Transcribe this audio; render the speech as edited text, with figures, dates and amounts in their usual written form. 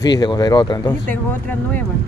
Difícil conseguir otra entonces. Sí, tengo otra nueva.